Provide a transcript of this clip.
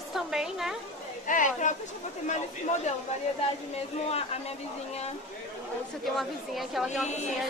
Também, né? É, cropped eu botei mais esse modelo. Variedade mesmo, a minha vizinha. Você tem uma vizinha que ela tem uma vizinha.